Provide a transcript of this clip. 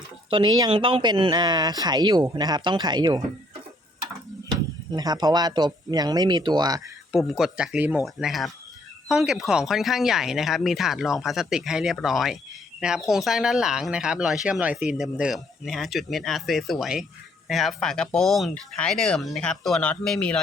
ตัวนี้ยังต้องเป็นไขอยู่นะครับ ต้องไขอยู่ นะครับ เพราะว่าตัวยังไม่มีตัวปุ่มกดจากรีโมทนะครับ ห้องเก็บของค่อนข้างใหญ่นะครับ มีถาดรองพลาสติกให้เรียบร้อยนะครับ โครงสร้างด้านหลังนะครับ รอยเชื่อมรอยซีลเดิมๆนะฮะจุดเม็ดอาร์ตสวยๆนะครับ ฝากระโปรงท้ายเดิมนะครับ ตัวน็อตไม่มีรอย